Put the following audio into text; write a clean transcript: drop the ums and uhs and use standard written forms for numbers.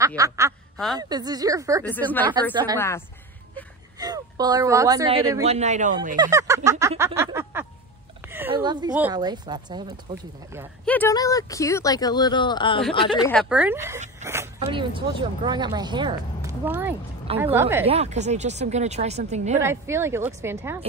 You. Huh? This is your first and last This is my first and last. Well, our walks are For one night and going to be one night only. I love these ballet flats. I haven't told you that yet. Yeah, don't I look cute like a little Audrey Hepburn? I haven't even told you I'm growing out my hair. Why? I love it. Yeah, because I just am going to try something new. But I feel like it looks fantastic.